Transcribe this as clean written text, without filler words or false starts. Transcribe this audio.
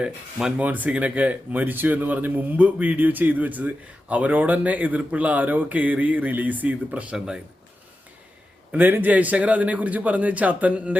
മൻമോഹൻ സിംഗിനൊക്കെ മരിച്ചു എന്ന് പറഞ്ഞ് മുമ്പ് വീഡിയോ ചെയ്തു വെച്ചത് അവരോട് തന്നെ എതിർപ്പുള്ള ആരോ കയറി റിലീസ് ചെയ്ത് പ്രശ്നം ഉണ്ടായത്. എന്തായാലും ജയശങ്കർ അതിനെക്കുറിച്ച് പറഞ്ഞ ചാത്തന്റെ